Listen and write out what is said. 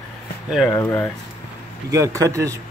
Yeah, all right. You gotta cut this.